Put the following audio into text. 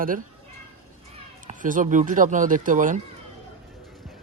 আপনাদের face of বিউটিটা আপনারা দেখতে পারেন।